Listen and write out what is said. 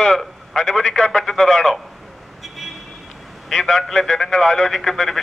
അനുവദിക്കാൻ പറ്റുന്നതാണോ? ഈ നാട്ടിലെ ജനങ്ങൾ ആലോചിക്കുന്ന ഒരു